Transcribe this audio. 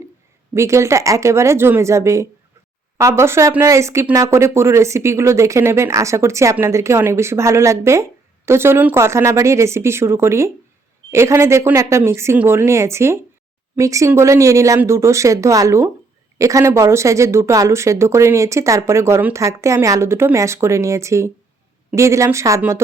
বিকেলটা একেবারে জমে যাবে। অবশ্যই আপনারা স্কিপ না করে পুরো রেসিপিগুলো দেখে নেবেন, আশা করছি আপনাদেরকে অনেক বেশি ভালো লাগবে। তো চলুন কথা না বাড়িয়ে রেসিপি শুরু করি। এখানে দেখুন একটা মিক্সিং বোল নিয়েছি। মিক্সিং বোলে নিয়ে নিলাম দুটো সেদ্ধ আলু। এখানে বড় সাইজের দুটো আলু সেদ্ধ করে নিয়েছি। তারপরে গরম থাকতে আমি আলু দুটো ম্যাশ করে নিয়েছি। দিয়ে দিলাম স্বাদ মতো।